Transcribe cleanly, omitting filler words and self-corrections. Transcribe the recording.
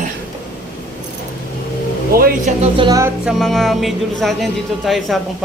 Okay, shout out sa lahat sa mga middle sa atin dito tayo sa.